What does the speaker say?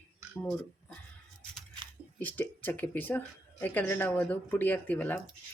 ಮೂರು ಇಷ್ಟೇ ಚಕ್ಕೆ ಪೀಸು. ಯಾಕಂದರೆ ನಾವು ಅದು ಪುಡಿ ಹಾಕ್ತೀವಲ್ಲ.